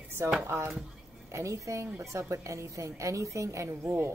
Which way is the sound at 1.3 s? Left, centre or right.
Right.